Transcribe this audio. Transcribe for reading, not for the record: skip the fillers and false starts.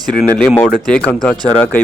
ಮೈಸೂರಿನಲ್ಲಿ ಮೌಢ್ಯತೆ ಕಂದಾಚಾರ ಕೈ.